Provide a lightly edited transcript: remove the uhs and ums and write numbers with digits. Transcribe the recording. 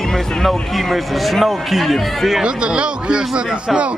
Mr. No Key, Mr. Snow Key, you feel me? Mr. Low Key, Mr. Snow.